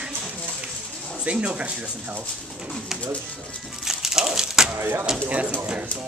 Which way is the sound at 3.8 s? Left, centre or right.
Centre.